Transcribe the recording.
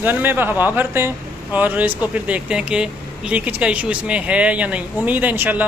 Gun में हवा भरते हैं और इसको फिर देखते हैं कि लीकेज का इशू इसमें है या नहीं। उम्मीद है इंशाल्लाह।